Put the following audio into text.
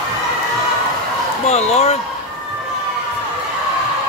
Come on, Lauren.